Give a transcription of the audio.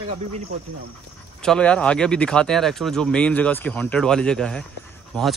अभी भी नहीं पहुंचे हम। चलो यार आगे भी दिखाते हैं यार, एक्चुअली जो मेन जगह इसकी हॉन्टेड वाली जगह है वहाँ।